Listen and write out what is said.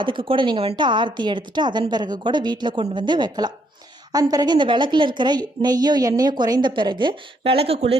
அதுக்கு கூட நீங்கள் வந்துட்டு ஆர்த்தி எடுத்துகிட்டு அதன் பிறகு கூட வீட்டில் கொண்டு வந்து வைக்கலாம். அதன் பிறகு இந்த விளக்கில் இருக்கிற நெய்யோ எண்ணெயோ குறைந்த பிறகு விளக்கு குளிர்.